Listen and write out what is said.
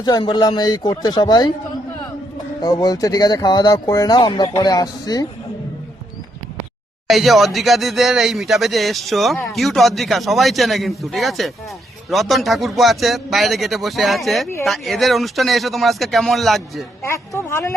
আমি বললাম এই করছে সবাই, তো বলছে ঠিক আছে খাওয়া দাওয়া করে নাও, আমরা পরে আসছি। এই যে অদ্রিকাদিদের এই মিটাপে যে এসছো, কিউট অদ্রিকা সবাই চেনে কিন্তু, ঠিক আছে? রতন ঠাকুরপো আছে বাইরে গেটে বসে আছে। তা এদের অনুষ্ঠানে এসে তোমার আজকে কেমন লাগছে? এত ভালো।